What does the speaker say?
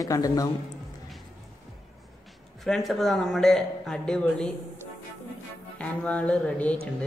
കണ്ടിട്ടുണ്ടാവും ഫ്രണ്ട്സ്. അപ്പോൾ നമ്മുടെ അടിപൊളി ഹാൻഡ് വാൾ റെഡി ആയിട്ടുണ്ട്.